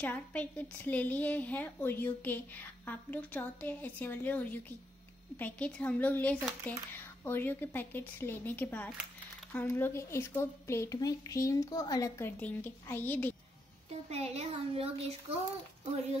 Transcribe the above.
4 packets ले लिए हैं ओरियो के। आप लोग चाहते हैं ऐसे वाले ओरियो की पैकेट्स हम लोग ले सकते हैं। ओरियो के पैकेट्स लेने के बाद हम लोग इसको प्लेट में क्रीम को अलग कर देंगे। आइए देख। तो पहले हम लोग इसको ओरियो।